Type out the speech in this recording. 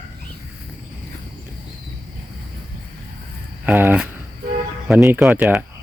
วันนี้ก็จะ